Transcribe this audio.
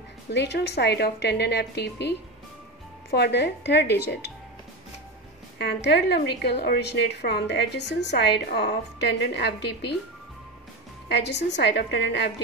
Lateral side of tendon FDP for the third digit. And third lumbrical originate from the adjacent side of tendon FDP, adjacent side of tendon FDP.